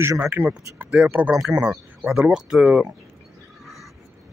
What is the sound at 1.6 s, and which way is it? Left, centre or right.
Speech, centre.